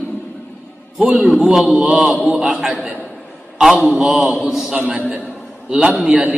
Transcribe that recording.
Qul huwallahu ahad. Allahus samad. Lam yalid.